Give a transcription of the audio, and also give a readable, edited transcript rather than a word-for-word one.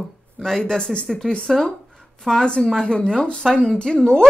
aí dessa instituição, fazem uma reunião, saem num dia.